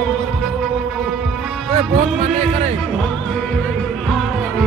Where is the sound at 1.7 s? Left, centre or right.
Right.